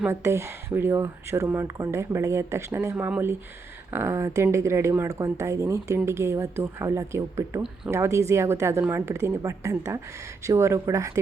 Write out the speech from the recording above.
ಮತ್ತೆ ವಿಡಿಯೋ ಶುರು ಮಾಡಿಕೊಂಡೆ. ಬೆಳಗ್ಗೆ ಎದ್ದ ತಕ್ಷಣವೇ ಮಾಮೂಲಿ ತಿಂಡಿಗೆ ರೆಡಿ ಮಾಡ್ಕೊತಾ ಇದ್ದೀನಿ. ತಿಂಡಿಗೆ ಇವತ್ತು ಅವಲಕ್ಕಿ ಉಪ್ಪಿಟ್ಟು, ಯಾವ್ದು ಈಸಿ ಆಗುತ್ತೆ ಅದನ್ನು ಮಾಡಿಬಿಡ್ತೀನಿ ಪಟ್ ಅಂತ. ಶಿವರು ಕೂಡ.